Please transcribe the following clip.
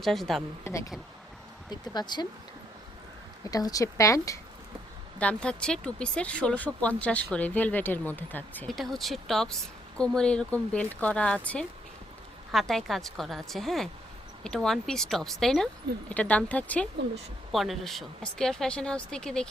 দাম। দেখেন, দেখতে পাচ্ছেন, এটা হচ্ছে প্যান্ট, দাম থাকছে টু পিসের 1650 করে, ভেলভেটের মধ্যে থাকছে। এটা হচ্ছে টপস, কোমরে এরকম বেল্ট করা আছে, হাতায় কাজ করা আছে। হ্যাঁ, এটা one piece tops, তাই না? এটা দাম থাকছে 1500। Square fashion house থেকে দেখি।